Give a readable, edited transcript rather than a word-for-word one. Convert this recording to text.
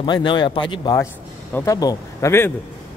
Mas não, é a parte de baixo. Então tá bom, tá vendo?